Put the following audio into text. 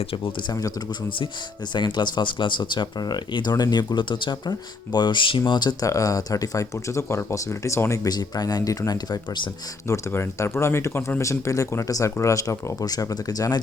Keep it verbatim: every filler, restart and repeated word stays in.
ক্ষেত্রে বলতেছি, আমি যতটুকু শুনছি second class first class হচ্ছে আপনার এই ধরনের নিয়োগগুলোতে হচ্ছে আপনার বয়স সীমা হচ্ছে থার্টি ফাইভ পর্যন্ত করার পসিবিলিটিস অনেক বেশি, প্রায় ninety to ninety five percent ধরতে পারেন। তারপর আমি একটু কনফার্মেশন পেলে কোনো একটা সার্কুলার আসলে অবশ্যই আপনাদেরকে জানাই।